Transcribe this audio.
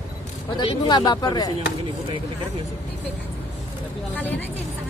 Oh, tapi ibu nggak baper ya? Mungkin ibu kayak kepikiran nggak sih? Baik aja. Kalian aja yang sangat.